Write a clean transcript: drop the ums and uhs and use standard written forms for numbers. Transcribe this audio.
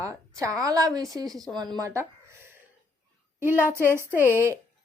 చాలా విశేషం అన్నమాట. ఇలా చేస్తే.